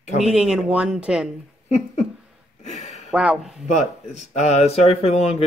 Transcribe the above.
Meeting in one tin. Wow. But sorry for the long video.